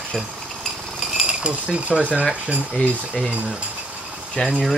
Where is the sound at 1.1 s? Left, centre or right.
Centre.